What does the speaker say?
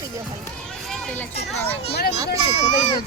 પેલા છોકરાના. મને.